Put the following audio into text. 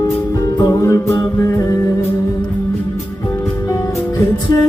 오늘 밤에 그대.